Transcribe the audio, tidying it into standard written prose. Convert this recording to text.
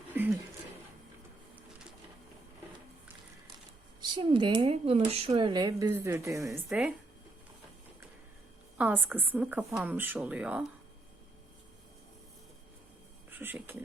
Şimdi bunu şöyle büzdürdüğümüzde ağız kısmı kapanmış oluyor. Şu şekilde.